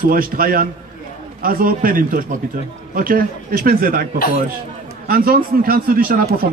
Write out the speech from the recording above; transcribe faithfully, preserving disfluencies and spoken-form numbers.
Zu euch Dreiern. Also benehmt euch mal bitte. Okay? Ich bin sehr dankbar für euch. Ansonsten kannst du dich dann einfach vom